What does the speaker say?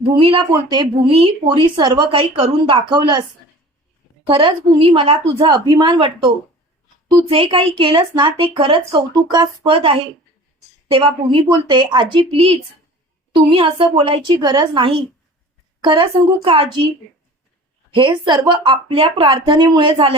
भूमीला बोलते, भूमी पोरी, सर्व काही करून दाखवलंस. खरंच भूमी, मला तुझा अभिमान वाटतो. तू जे काही केलंस ना ते खरंच कौतुकास्पद आहे. तेव्हा भूमी बोलते, आजी प्लीज, तुम्ही असं बोलायची गरज नाही. खरं सांगू का आजी, हे सर्व आपल्या प्रार्थनेमुळे झालं.